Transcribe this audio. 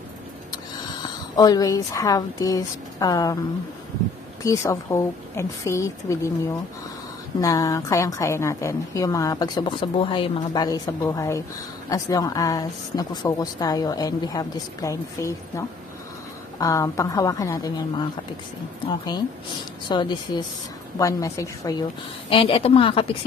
Always have this peace of hope and faith within you na kayang-kaya natin yung mga pagsubok sa buhay, yung mga bagay sa buhay, as long as nagpo-focus tayo and we have this blind faith, no? Panghawakan natin yan, mga kapixie. Okay? So, this is one message for you. And eto, mga kapixie,